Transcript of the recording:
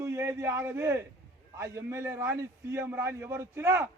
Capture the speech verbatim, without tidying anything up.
ఏది ఆగదు. ఆ ఎమ్మెల్యే రాని, సీఎం రాని, ఎవరు వచ్చినా.